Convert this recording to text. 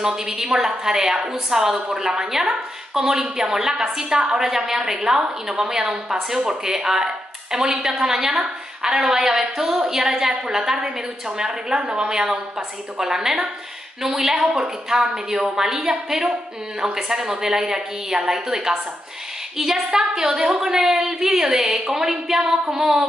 Nos dividimos las tareas un sábado por la mañana, cómo limpiamos la casita. Ahora ya me he arreglado y nos vamos a dar un paseo porque hemos limpiado esta mañana, ahora lo vais a ver todo y ahora ya es por la tarde, me he duchado, me he arreglado, nos vamos a dar un paseíto con las nenas. No muy lejos porque estaban medio malillas, pero aunque sea que nos dé el aire aquí al ladito de casa. Y ya está, que os dejo con el vídeo de cómo limpiamos, cómo